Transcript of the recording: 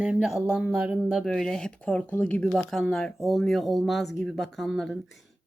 Önemli alanlarında böyle hep korkulu gibi bakanlar, olmuyor olmaz gibi bakanların.